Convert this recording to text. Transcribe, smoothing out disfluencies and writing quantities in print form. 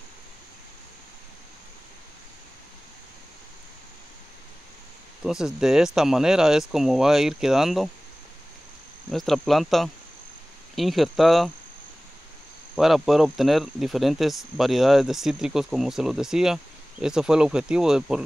Entonces de esta manera es como va a ir quedando nuestra planta injertada para poder obtener diferentes variedades de cítricos, como se los decía. Este fue el objetivo.